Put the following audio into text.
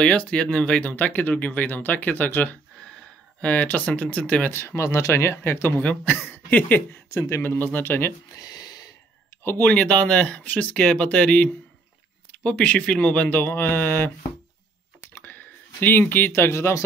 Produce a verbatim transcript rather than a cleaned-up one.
Jest, jednym wejdą takie, drugim wejdą takie, także e, czasem ten centymetr ma znaczenie, jak to mówią. Centymetr ma znaczenie. Ogólnie dane wszystkie baterii w opisie filmu będą e, linki, także tam sobie.